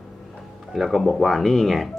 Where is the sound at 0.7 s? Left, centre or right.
Centre.